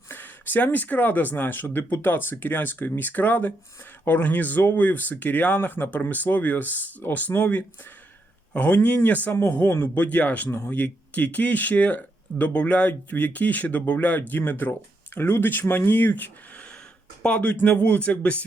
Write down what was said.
Вся міськрада знає, що депутат Сокирянської міськради організовує в Сокирянах на промисловій основі гоніння самогону бодяжного, в який ще додають дімедрол. Люди чманіють, падають на вулицях без.